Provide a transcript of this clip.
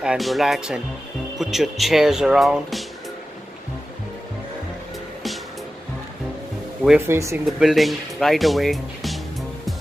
And relax and put your chairs around. We're facing the building right away.